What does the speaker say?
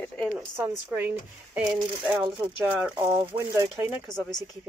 And sunscreen and our little jar of window cleaner, because obviously keeping